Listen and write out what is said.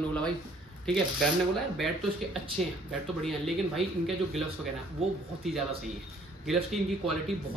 बोला भाई ठीक है, हमने बोला यार बैट तो इसके अच्छे हैं, बैट तो बढ़िया है, लेकिन भाई इनके जो ग्लव्स वगैरह हैं वो बहुत ही ज़्यादा सही है। ग्लव्स की इनकी क्वालिटी बहुत।